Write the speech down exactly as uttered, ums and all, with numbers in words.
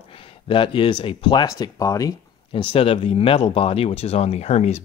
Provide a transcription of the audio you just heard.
That is a plastic body instead of the metal body, which is on the Hermes.